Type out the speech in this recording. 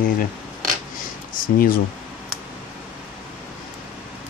Или снизу.